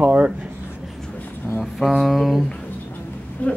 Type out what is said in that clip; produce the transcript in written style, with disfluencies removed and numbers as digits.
Part, phone.